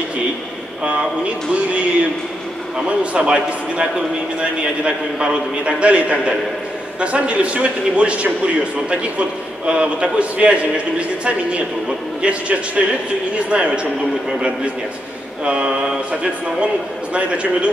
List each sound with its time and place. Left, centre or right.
0.8 s a man's voice: right
2.9 s a man's voice: right
9.7 s a man's voice: right
15.4 s a man's voice: right
17.1 s a man's voice: right